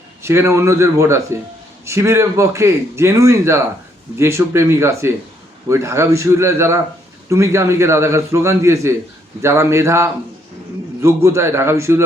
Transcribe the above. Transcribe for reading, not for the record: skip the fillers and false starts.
সেখানে অন্যদের ভোট আছে। শিবিরের পক্ষে জেনুইন যারা দেশপ্রেমিক আছে, ওই ঢাকা বিশ্ববিদ্যালয়ে যারা তুমি কে আমি কে রাজাকার স্লোগান দিয়েছে, যারা মেধা যোগ্যতায় ঢাকা বিশ্ববিদ্যালয়।